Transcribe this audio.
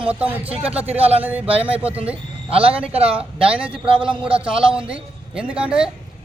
మొత్తం చీకట్లో తిరగాలనేది భయం అయిపోతుంది. అలాగని ఇక్కడ డ్రైనేజీ ప్రాబ్లం కూడా చాలా ఉంది. ఎందుకంటే